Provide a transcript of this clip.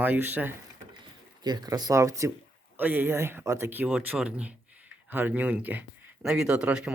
Маю ще таких красавців. Ой-ой-ой, отакі о чорні, гарнюнькі. На відео трошки.